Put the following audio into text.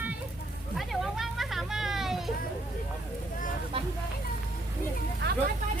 แล้วเดี๋ยวว่างๆมาหาใหม่ ไปไปไป